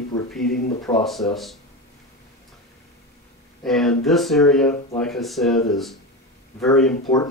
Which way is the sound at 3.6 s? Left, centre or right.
Centre.